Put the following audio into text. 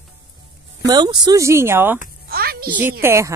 Mão sujinha, ó. Ó a minha. De terra.